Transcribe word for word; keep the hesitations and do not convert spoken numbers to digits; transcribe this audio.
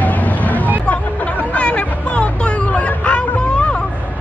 Kok ngene foto iku lho, ya Allah.